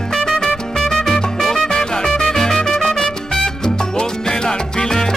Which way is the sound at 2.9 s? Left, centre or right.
Centre.